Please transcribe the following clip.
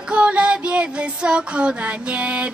Kolebie wysoko na niebie.